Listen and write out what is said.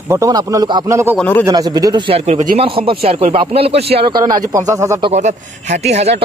বৰ্তমান আপোনালোকক অনুৰোধ জনাইছোঁ, ভিডিঅ'টো শ্বেয়াৰ কৰিব, যিমান সম্ভৱ শ্বেয়াৰ কৰিব। আপোনালোকৰ শ্বেয়াৰৰ কাৰণে আজি 50,000 টকা অৰ্থাৎ 60,000 টকা।